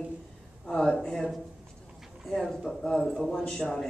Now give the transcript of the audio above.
have a one shot.